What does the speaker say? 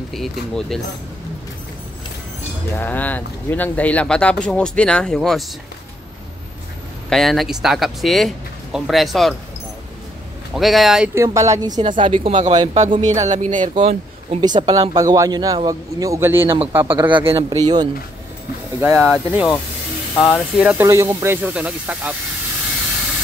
2018 model. Yan. Yun ang dahilan. Patapos yung hose din ha, yung hose. Kaya nag-stack up si compressor. Okay, kaya ito yung palaging sinasabi ko mga kabayan. Pag humina ang lamig na aircon, umpisa pa lang pagawa nyo na. Huwag nyo ugali na magpapakarga kayo ng freon. Kaya, ito nyo, nasira tuloy yung compressor to, nag-stack up.